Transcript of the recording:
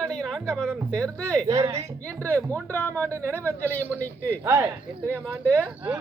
4 மாதம் சேர்ந்து இன்று 3ஆம் ஆண்டு நினைவஞ்சலியை முன்னிட்டு எத்தனையாம் ஆண்டு?